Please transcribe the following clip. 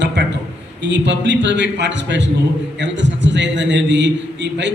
పెట్టడం. ఈ public private participation ఎంత సక్సెస్ అయిందనేది ఈ బై.